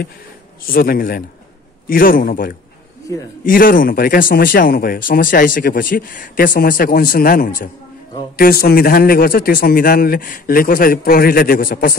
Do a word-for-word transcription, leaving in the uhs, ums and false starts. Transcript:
सोध्न मिल्दैन। इरर हुनु पर्यो, इरर हुनु पर्यो, कहाँ समस्या आउनु पर्यो। समस्या आइसकेपछि त्यहाँ समस्याको अनुसन्धान हुन्छ, त्यो संविधानले गर्छ, त्यो संविधानले कसलाई प्रहरीलाई दिएको छ।